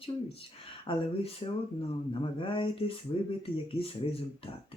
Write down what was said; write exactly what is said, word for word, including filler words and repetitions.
Але ви все одно намагаєтесь вибити якісь результати.